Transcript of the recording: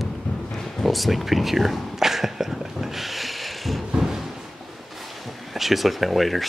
Little sneak peek here. She's looking at waders.